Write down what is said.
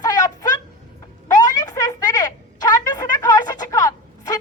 Yapsın, muhalif sesleri kendisine karşı çıkan.